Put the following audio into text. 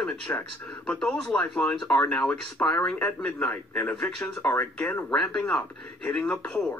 Checks. But those lifelines are now expiring at midnight, and evictions are again ramping up, hitting the poor.